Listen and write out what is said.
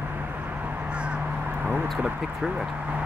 Oh, it's going to pick through it.